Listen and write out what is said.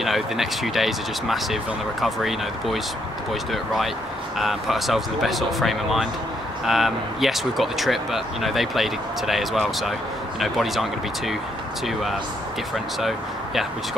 The next few days are just massive on the recovery. The boys do it right, put ourselves in the best sort of frame of mind. Yes, we've got the trip, but they played today as well, so bodies aren't going to be too different. So yeah, we just got.